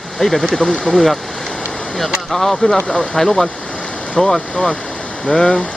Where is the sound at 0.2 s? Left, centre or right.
Centre.